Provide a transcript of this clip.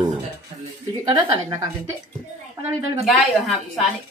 Tuju kada tanah makan tente. Padahal dari Gayo ha sani.